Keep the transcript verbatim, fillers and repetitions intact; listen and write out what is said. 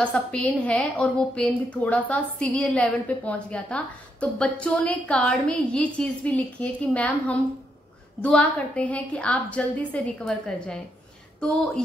सा पेन है और वो पेन भी थोड़ा सा सीवियर लेवल पे पहुंच गया था। तो बच्चों ने कार्ड में ये चीज भी लिखी है कि मैम हम दुआ करते हैं कि आप जल्दी से रिकवर कर जाएं। तो।